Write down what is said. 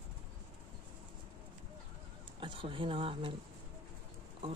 ادخل هنا واعمل.